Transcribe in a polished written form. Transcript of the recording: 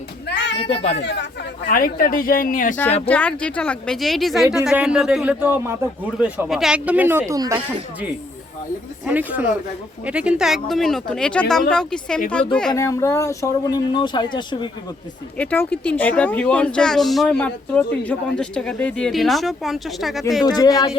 নিতে পারেন। আরেকটা ডিজাইন নিয়ে আসছি আপু। যার যেটা লাগবে, যে এই এই ডিজাইনটা দেখেন নতুন। ডিজাইনটা দেখলে তো মাথা ঘুরবে সবার। এটা একদমই ঠিক আছে? নতুন দেখেন। জি, অনেক সুন্দর। এটা কিন্তু একদমই নতুন। এটার দামটাও কি সেম থাকবে? এগুলো দোকানে আমরা সর্বনিম্ন 450 বিক্রি করতেছি। এটাও কি 300? এটা ভিউয়ার্সদের জন্যই মাত্র 350 টাকা দিয়ে দিয়ে দিলাম। 350 টাকাতে এটা দিয়ে কিন্তু যে আগে।